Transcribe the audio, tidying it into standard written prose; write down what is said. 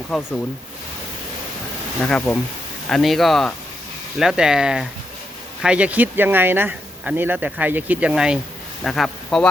เข้าศูนย์ นะครับผม อันนี้ก็ แล้วแต่ ใครจะคิดยังไงนะ อันนี้แล้วแต่ใครจะคิดยังไงนะครับ เพราะว่า